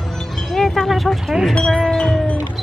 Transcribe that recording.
Here's the little Totoro.